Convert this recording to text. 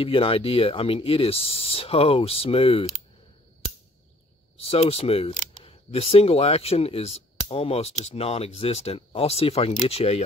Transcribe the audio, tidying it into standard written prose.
Give you an idea. I mean, it is so smooth. So smooth. The single action is almost just non-existent. I'll see if I can get you a